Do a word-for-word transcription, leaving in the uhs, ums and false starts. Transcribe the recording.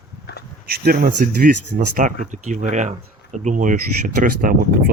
чотирнадцять двісті на старту такий варіант. Я думаю, що ще триста або п'ятсот.